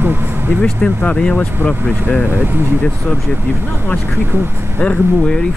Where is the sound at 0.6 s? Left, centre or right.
Centre.